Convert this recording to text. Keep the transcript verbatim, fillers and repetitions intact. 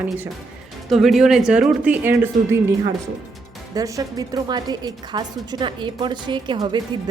છે, તો વિડીયોને જરૂરથી એન્ડ સુધી નિહાળશો. દર્શક મિત્રો માટે એક ખાસ સૂચના એ પણ છે કે હવેથી.